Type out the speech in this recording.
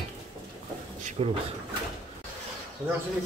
시끄러웠어. 안녕하십니까.